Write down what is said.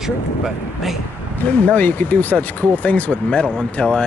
But man, I didn't know you could do such cool things with metal until I